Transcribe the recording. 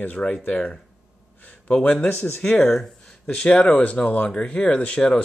is right there. But when this is here, the shadow is no longer here. The shadow